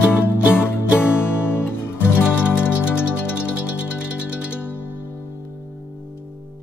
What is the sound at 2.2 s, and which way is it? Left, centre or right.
Music, right.